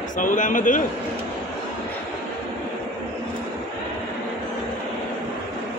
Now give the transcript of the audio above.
Saud Ahmad.